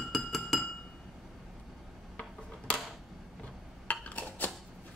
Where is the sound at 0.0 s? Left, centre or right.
Centre.